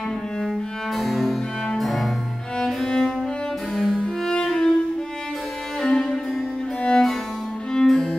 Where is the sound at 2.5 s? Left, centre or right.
Centre.